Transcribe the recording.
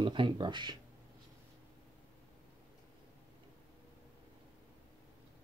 The paintbrush.